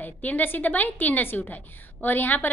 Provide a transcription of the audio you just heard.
3 रस्सी दबाई, 3 रस्सी उठाई। और यहाँ पर।